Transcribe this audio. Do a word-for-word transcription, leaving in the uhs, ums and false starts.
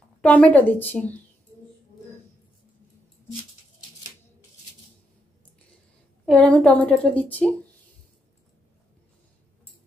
Tomato দিচ্ছি। এবার আমি টমেটোটা দিচ্ছি।